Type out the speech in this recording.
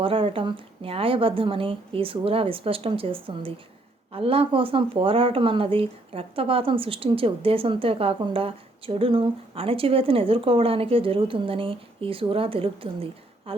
పోరాడటం న్యాయబద్ధమని ఈ సూరా విస్పష్టం చేస్తుంది. అల్లా కోసం పోరాడటమన్నది రక్తపాతం సృష్టించే ఉద్దేశంతో కాకుండా చెడును, అణచివేతను ఎదుర్కోవడానికే జరుగుతుందని ఈ సూరా తెలుపుతుంది.